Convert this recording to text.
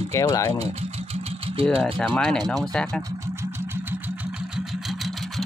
Kéo lại mọi người, chứ xà máy này nó không có sát á.